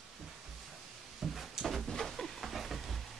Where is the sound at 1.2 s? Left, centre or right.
Centre.